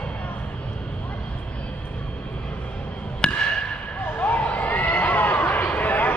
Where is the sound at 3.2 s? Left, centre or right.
Left.